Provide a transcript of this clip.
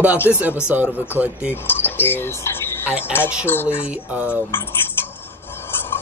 About this episode of Eclectic is I actually